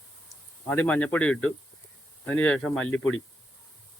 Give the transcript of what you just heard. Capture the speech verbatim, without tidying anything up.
ആദ്യം മഞ്ഞപ്പൊടി ഇട്ടു, അതിനുശേഷം മല്ലിപ്പൊടി.